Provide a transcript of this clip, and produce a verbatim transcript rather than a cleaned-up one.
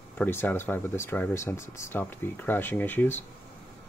Pretty satisfied with this driver since it stopped the crashing issues.